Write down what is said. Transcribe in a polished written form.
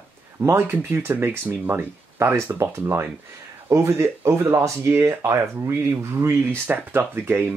My computer makes me money. That is the bottom line. Over the last year, I have really, really stepped up the game.